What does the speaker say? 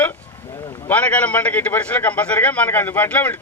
వానాకాలం పంటకి ఎట్టి పరిస్థితుల్లో కంపల్సరీగా మనకు అందుబాటులో ఉంటుంది.